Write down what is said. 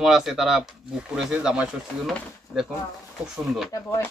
আছে তারা বুক করেছে জামাই ষষ্ঠীর জন্য। দেখুন খুব সুন্দর।